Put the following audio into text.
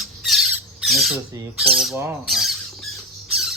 นี่คือสีโคบอลต์อ่ะ